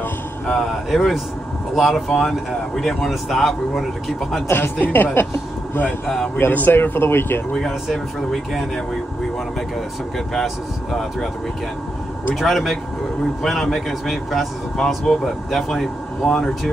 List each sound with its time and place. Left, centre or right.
0.5 s speech: centre
4.7 s a woman's voice: left
6.0 s speech: centre
6.3 s speech: left
7.5 s speech: centre
10.1 s speech: centre
12.4 s speech: centre